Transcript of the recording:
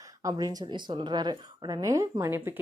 அப்படின்னு சொல்லி சொல்கிறாரு. உடனே மன்னிப்பு.